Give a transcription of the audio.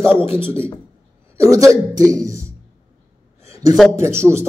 Start working today. It will take days before petrol starts.